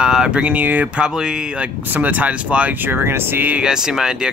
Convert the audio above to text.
Bringing you probably like some of the tightest vlogs you're ever gonna see. You guys see my